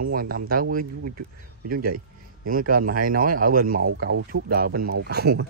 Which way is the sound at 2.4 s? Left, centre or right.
Centre.